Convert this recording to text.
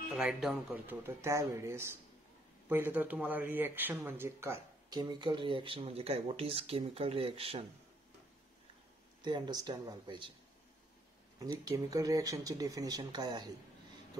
Right down करतो, तर त्यावेळेस पहिले तर तुम्हाला रिॲक्शन म्हणजे काय, केमिकल रिॲक्शन म्हणजे काय, what is chemical reaction, ते अंडरस्टँड व्हायला पाहिजे. म्हणजे केमिकल रिॲक्शनची डेफिनेशन काय आहे.